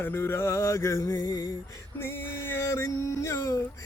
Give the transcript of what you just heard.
അനുരാഗമേ നീ അറിഞ്ഞോ.